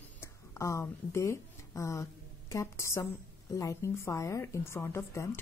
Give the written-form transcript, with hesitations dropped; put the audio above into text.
They kept some lightning fire in front of them.